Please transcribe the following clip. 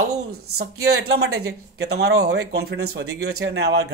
આવું શક્ય એટલા માટે છે કે તમારો હવે કોન્ફિડન્સ વધી ગયો છે અને આવા.